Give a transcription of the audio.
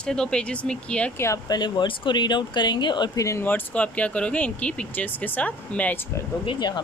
दो पेजेस में किया कि आप पहले वर्ड्स को रीड आउट करेंगे और फिर इन वर्ड्स को आप क्या करोगे, इनकी पिक्चर्स के साथ मैच कर दोगे जहाँ।